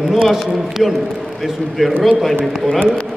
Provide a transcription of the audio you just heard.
No asunción de su derrota electoral.